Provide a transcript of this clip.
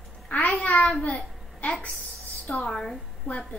I have an X-Star weapon.